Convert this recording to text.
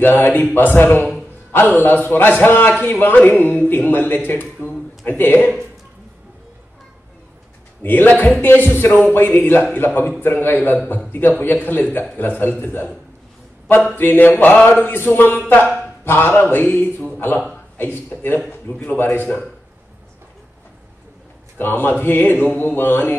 గాడి పసరం అల్ల సురశాకి వానింటి మల్లె చెట్టు. అంటే నీలకంఠేశు శిరముపై ఇలా ఇలా పవిత్రంగా ఇలా భక్తిగా పోయక్కర్లేదుట, ఇలా చల్లితే చాలు. పత్రినే వాడు ఇసుమంత పారవైసు అలా అయిష్ట డ్యూటీలో పారేసిన కామధేనువు వాని.